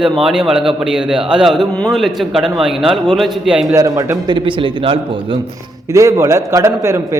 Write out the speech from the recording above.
மானியம் வழங்கப்படுகிறது. அதாவது 3 லட்சம் கடன் வாங்கினால் 1,50,000 மட்டும் திருப்பி செலுத்தினால் போதும். இதே போல கடன் பெறும்.